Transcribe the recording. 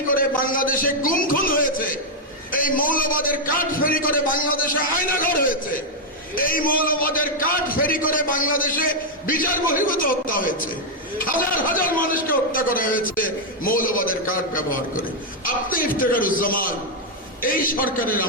করে বাংলাদেশে গুম খুন হয়েছে, এই মৌলবাদের কাঠ ফেরি করে বাংলাদেশে আয়নাঘর হয়েছে, এই মৌলবাদের কাঠ ফেরি করে বাংলাদেশে বিচার বহির্ভূত হত্যা হয়েছে, হাজার হাজার মানুষকে হত্যা করা হয়েছে মৌলবাদের কাঠ ব্যবহার করে। আপনি ইফতেখারুজ্জামান এই সরকারের।